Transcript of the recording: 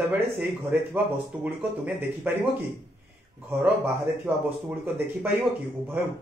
ବେଳେ ସେଇ ଘରେ ଥିବା ବସ୍ତୁ ଗୁଡ଼ିକ ତୁମେ ଦେଖିପାରିବ କି? ଘର ବାହାରେ ଥିବା ବସ୍ତୁ ଗୁଡ଼ିକ ଦେଖିପାରିବ କି? ଉଭୟ।